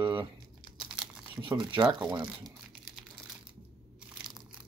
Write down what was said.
Some sort of jack-o'-lantern.